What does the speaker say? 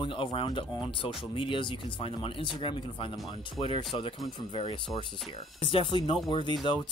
Around on social medias. You can find them on Instagram, you can find them on Twitter, so they're coming from various sources here. It's definitely noteworthy, though,